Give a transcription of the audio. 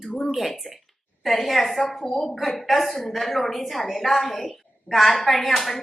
धुवून घ्यायचंय. तर हे असं खूप घट्ट सुंदर लोणी झालेलं आहे. गार पाणी आपण.